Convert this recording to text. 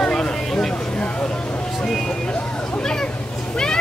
I don't know. You make whatever. Where?